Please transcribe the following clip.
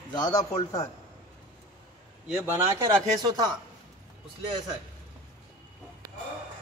ज़्यादा फॉल्ट था, ये बना के रखे सो था उसलिए ऐसा है।